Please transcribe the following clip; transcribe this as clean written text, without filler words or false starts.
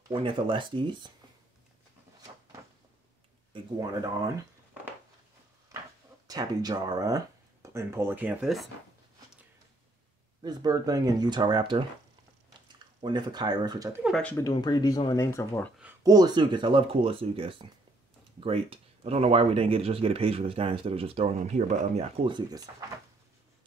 Ornitholestes, Iguanodon, Tapejara, and Polacanthus. This bird thing and Utah Raptor. Ornithocheirus, which I think I've actually been doing pretty decent on the name so far. Koolasuchus, I love Koolasuchus. Great. I don't know why we didn't just get a page for this guy instead of just throwing him here, but yeah, Koolasuchus.